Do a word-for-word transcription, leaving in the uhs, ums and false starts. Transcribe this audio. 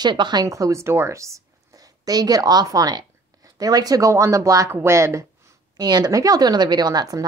Shit behind closed doors. They get off on it. They like to go on the black web. And maybe I'll do another video on that sometime.